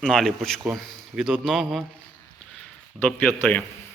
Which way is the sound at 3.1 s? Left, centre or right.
Left.